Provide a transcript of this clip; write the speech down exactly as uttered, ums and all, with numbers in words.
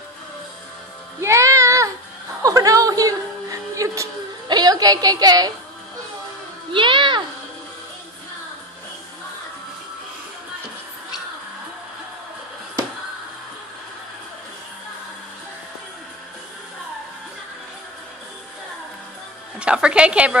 Yeah! Oh no, you, you, are you okay, K K? Yeah! Watch out for K K, bro.